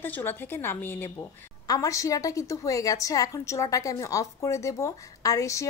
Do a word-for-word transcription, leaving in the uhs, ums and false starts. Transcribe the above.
চুলা থেকে নামিয়ে নেব। আমার শিরাটা কিন্তু হয়ে গেছে। এখন চুলাটাকে আমি অফ করে দেব। আর এই শিরা